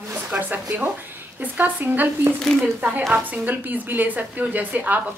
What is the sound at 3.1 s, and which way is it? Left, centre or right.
A woman's voice, right.